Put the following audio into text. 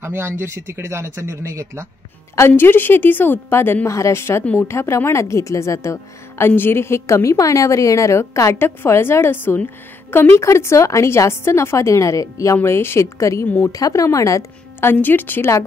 आम्ही अंजीर शेतीकडे जाण्याचा निर्णय घेतला. अंजीर शेतीचं उत्पादन महाराष्ट्रात मोठ्या प्रमाणात घेतलं जातं. अंजीर हे कमी पाण्यावर येणारं काटक फळझाड असून कमी खर्च आणि जास्त नफा देणारे, यामुळे शेतकरी मोठ्या प्रमाणात अंजीरची लागवड.